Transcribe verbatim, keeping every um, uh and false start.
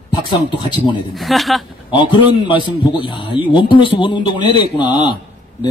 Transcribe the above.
박상욱도 같이 보내야 된다. 어, 그런 말씀 보고, 야, 이 원 플러스 원 운동을 해야 되겠구나.